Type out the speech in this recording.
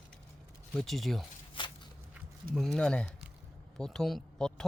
멋지지요? 명란에 보통.